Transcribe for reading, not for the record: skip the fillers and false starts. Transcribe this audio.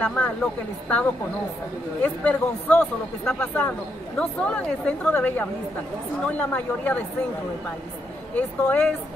Lo que el Estado conoce. Es vergonzoso lo que está pasando, no solo en el centro de Bellavista, sino en la mayoría de centros del país. Esto es